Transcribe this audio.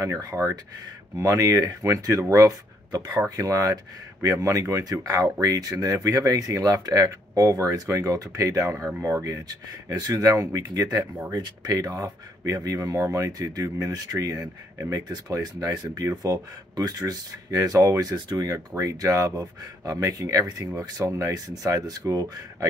On your heart. Money went to the roof, the parking lot. We have money going to outreach, and then if we have anything left over, it's going to go to pay down our mortgage. And as soon as we can get that mortgage paid off, we have even more money to do ministry and make this place nice and beautiful. Boosters, as always, is doing a great job of making everything look so nice inside the school. I